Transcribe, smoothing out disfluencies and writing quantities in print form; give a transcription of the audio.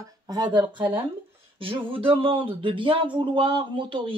هذا القلم. Je vous demande de bien vouloir m'autoriser.